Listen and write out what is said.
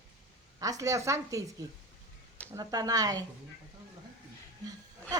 असल्यावर सांगतेच की, पण आता नाही.